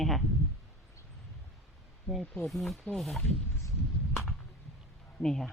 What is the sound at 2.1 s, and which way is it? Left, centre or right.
Speech, centre.